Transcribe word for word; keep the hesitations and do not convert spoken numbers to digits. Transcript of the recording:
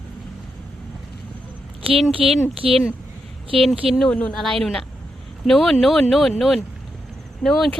คินคินคิน คินคินนู่นนู่นอะไรนู่นอะ นู่นนู่นนู่นนู่น นู่น。